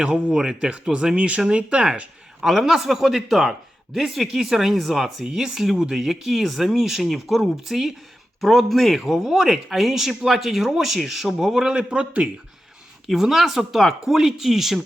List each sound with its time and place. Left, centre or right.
0.0 s speech: centre
1.1 s speech: right
1.5 s speech: right
2.4 s speech: centre
6.0 s speech: centre; by 12.3 s right
13.1 s speech: centre